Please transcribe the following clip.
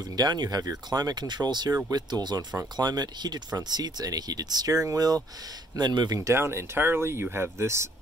Moving down, you have your climate controls here with dual zone front climate, heated front seats, and a heated steering wheel. And then moving down entirely, you have this